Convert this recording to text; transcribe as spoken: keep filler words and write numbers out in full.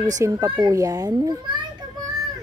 Ayusin pa po yan.